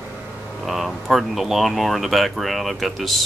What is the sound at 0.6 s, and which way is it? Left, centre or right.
Speech, centre.